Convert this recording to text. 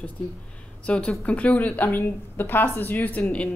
Interesting. So to conclude it, I mean, the past is used in